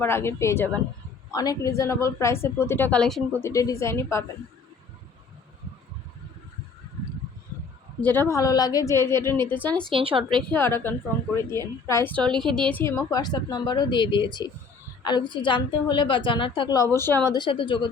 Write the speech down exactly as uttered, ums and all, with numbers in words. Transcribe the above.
আগে পেয়ে যাবেন। অনেক রিজনেবল প্রাইসে প্রতিটা কালেকশন, প্রতিটা ডিজাইনই পাবেন। যেটা ভালো লাগে, যে যেটা নিতে চান, স্ক্রিনশট রেখে অর্ডার কনফার্ম করে দিয়েন। প্রাইসটাও লিখে দিয়েছি এবং হোয়াটসঅ্যাপ নাম্বারও দিয়ে দিয়েছি। আরও কিছু জানতে হলে বা জানার থাকলে অবশ্যই আমাদের সাথে যোগাযোগ।